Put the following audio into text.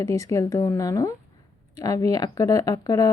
తీసుకెళ్తూ ఉన్నాను. అవి అక్కడ.